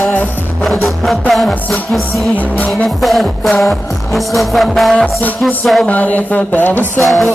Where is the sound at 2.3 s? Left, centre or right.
Left.